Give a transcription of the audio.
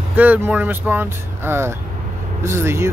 Good morning, Miss Bond. This is the